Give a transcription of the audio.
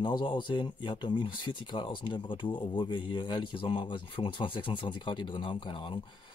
Genauso aussehen. Ihr habt da minus 40 Grad Außentemperatur, obwohl wir hier herrliche Sommer, weiß nicht, 25, 26 Grad hier drin haben, keine Ahnung.